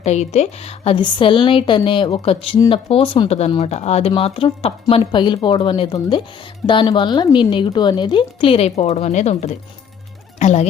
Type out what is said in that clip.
అయితే అది సెలనైట్ అనే ఒక చిన్న పోస్ ఉంటుంది అనమాట. అది మాత్రం టప్మని పగిలిపోవడం అనేది ఉంది. దానివల్ల మీ నెగిటివ్ అనేది క్లియర్ అయిపోవడం అనేది ఉంటుంది. అలాగే.